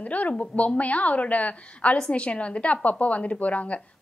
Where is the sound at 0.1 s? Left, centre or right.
Left.